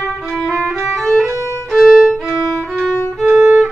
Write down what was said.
(no speech)